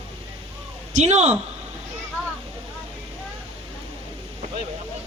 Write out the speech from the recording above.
চিনো?